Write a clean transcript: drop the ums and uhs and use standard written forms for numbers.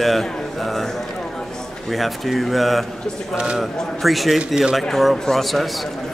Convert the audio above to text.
We have to appreciate the electoral process.